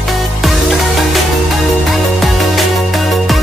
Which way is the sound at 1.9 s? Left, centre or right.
Centre.